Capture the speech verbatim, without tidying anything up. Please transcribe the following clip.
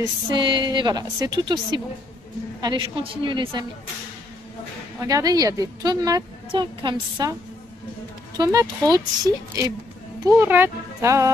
C'est voilà, c'est tout aussi bon. Allez, je continue les amis. Regardez, il y a des tomates comme ça. Tomates rôties et burrata.